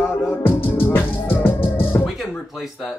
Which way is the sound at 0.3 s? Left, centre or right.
Left.